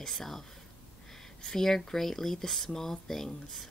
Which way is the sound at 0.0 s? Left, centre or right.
Centre.